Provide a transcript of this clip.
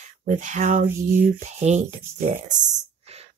with how you paint this.